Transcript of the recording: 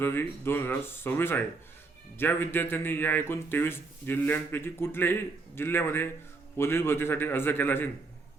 2026 आहे. ज्या विद्यार्थ्यांनी या एकूण 23 जिल्ह्यांपैकी कुठल्याही जिल्ह्यामध्ये पोलीस भरतीसाठी अर्ज केला असेल.